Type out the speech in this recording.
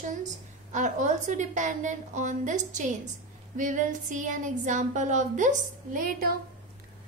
Are also dependent on this change. We will see an example of this later.